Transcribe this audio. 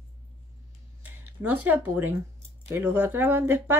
No se apuren, que los de atrás van despacio.